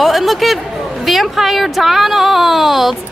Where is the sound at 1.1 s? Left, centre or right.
Centre.